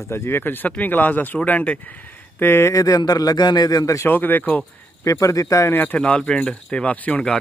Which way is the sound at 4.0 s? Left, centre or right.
Left.